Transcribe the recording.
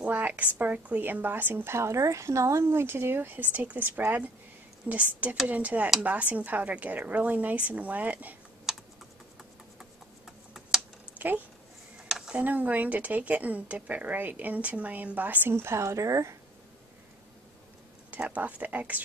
Black sparkly embossing powder, and all I'm going to do is take this brad and just dip it into that embossing powder, get it really nice and wet. Okay, then I'm going to take it and dip it right into my embossing powder. Tap off the extra.